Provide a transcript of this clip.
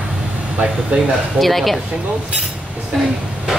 Like the thing that's holding up the shingles is sagging.